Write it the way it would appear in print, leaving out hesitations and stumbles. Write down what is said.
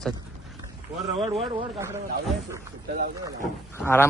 आराम.